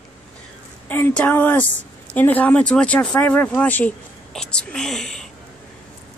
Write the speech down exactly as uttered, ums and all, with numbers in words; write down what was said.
And tell us in the comments what's your favorite plushie. It's me.